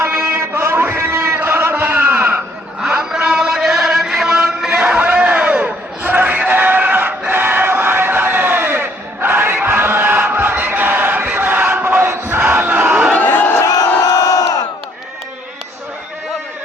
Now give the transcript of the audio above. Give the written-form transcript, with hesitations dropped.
আমি তৌহিদি জনতা, আমরা আমাদের জীবন দিয়ে হলেও শহীদের রক্তের ময়দানে দাঁড়িপাল্লা প্রতীকের বিজয় আনবো ইনশাআল্লাহ।